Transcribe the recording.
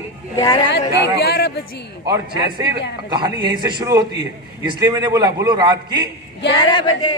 रात की 11 बजे। और जैसे ही कहानी यहीं से शुरू होती है, इसलिए मैंने बोला, बोलो रात की 11 बजे।